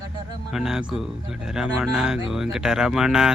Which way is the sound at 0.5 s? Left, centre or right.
Centre.